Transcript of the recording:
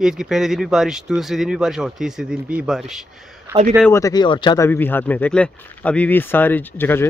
ईद के पहले दिन भी बारिश, दूसरे दिन भी बारिश और तीसरे दिन भी बारिश। अभी गया हुआ था कि और छाता अभी भी हाथ में देख ले, अभी भी सारी जगह जो है।